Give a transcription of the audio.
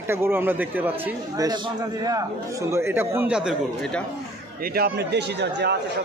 একটা গরু আমরা দেখতে পাচ্ছি, বেশ সুন্দর। এটা কোন জাতের গরু? এটা আপনার দেশি জাত, যা আছে সব।